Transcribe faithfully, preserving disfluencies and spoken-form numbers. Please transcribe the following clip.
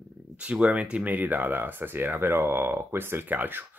Sicuramente immeritata stasera, però questo è il calcio.